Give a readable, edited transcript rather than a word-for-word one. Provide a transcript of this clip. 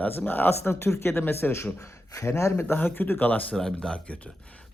Lazım. Aslında Türkiye'de mesele şu. Fener mi daha kötü, Galatasaray mı daha kötü?